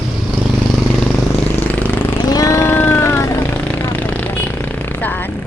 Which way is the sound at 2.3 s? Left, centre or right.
Left.